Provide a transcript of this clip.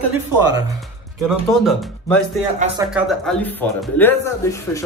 Ali fora, que eu não tô andando. Mas tem a sacada ali fora, beleza? Deixa eu fechar.